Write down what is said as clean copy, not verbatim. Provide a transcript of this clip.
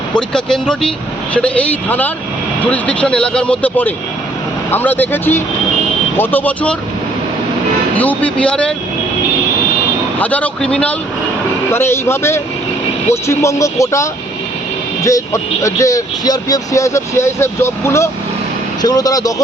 পরীক্ষা কেন্দ্রটি সেটা এই থানার জুরিসডিকশন এলাকার মধ্যে পড়ে। আমরা দেখেছি গত বছর ইউপি বিহারের হাজারো ক্রিমিনাল তারা এইভাবে পশ্চিমবঙ্গ কোটা যে সিআরপিএফ, সিআইএসএফ জবগুলো সেগুলো তারা দখল।